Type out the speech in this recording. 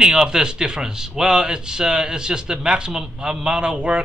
Of this difference? Well, it's just the maximum amount of work.